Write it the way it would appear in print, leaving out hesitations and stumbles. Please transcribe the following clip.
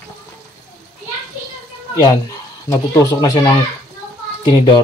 Yan, natutusok na siya ng tinidor.